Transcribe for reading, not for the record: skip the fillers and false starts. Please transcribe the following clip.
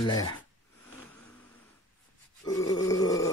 Le.